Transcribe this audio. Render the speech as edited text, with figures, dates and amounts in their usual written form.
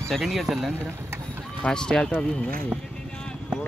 Second year चल रहा है तेरा? फर्स्ट ईयर तो अभी हुआ है।